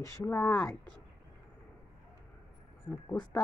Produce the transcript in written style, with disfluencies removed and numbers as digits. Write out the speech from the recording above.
Deixa o like. Não custa.